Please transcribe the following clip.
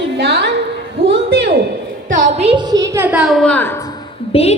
লাল হলদেও, তবে সেটা দাও আজ।